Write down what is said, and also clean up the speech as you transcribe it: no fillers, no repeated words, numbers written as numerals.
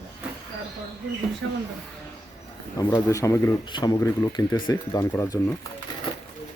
আমরা যে সামগ্রীগুলো কিনতেছি দান করার জন্য।